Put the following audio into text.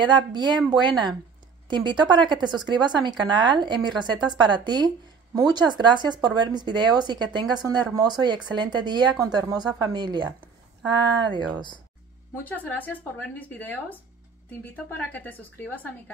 Queda bien buena. Te invito para que te suscribas a mi canal en Mis Recetas para Ti. Muchas gracias por ver mis videos y que tengas un hermoso y excelente día con tu hermosa familia. Adiós. Muchas gracias por ver mis videos. Te invito para que te suscribas a mi canal.